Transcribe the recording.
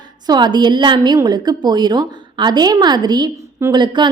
So அது எல்லாமே உங்களுக்கு போயிடும். அதே மாதிரி உங்களுக்கு.